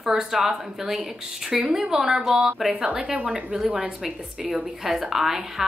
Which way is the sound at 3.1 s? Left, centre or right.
Right.